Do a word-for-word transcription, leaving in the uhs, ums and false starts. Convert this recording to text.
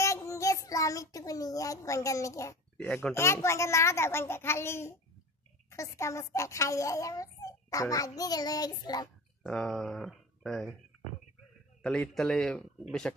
একদিন গেছিলাম একটুকুনি এক ঘন্টার লিগে। এক ঘন্টা? এক ঘন্টা না, আধা ঘন্টা খালি ফুচকা মুচকা খাইয়ে তারপর একদিন লয়ে গেছিলাম। তাই তাহলে ঈদ তাহলে বেশ।